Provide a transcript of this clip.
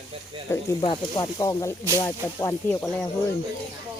Tự chi ba pe puan kong, ba pe puan thiêu ko leo hơn.